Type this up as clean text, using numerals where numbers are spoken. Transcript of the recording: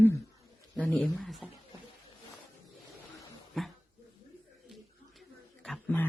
ตอนนี้เอ็มมาใส่ มา กลับมา